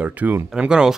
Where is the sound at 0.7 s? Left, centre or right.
Centre.